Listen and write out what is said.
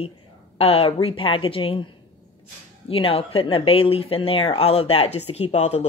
Repackaging, you know, putting a bay leaf in there, all of that, just to keep all the